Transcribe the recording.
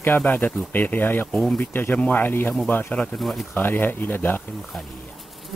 بعد تلقيحها يقوم بالتجمع عليها مباشرة وإدخالها إلى داخل الخلية.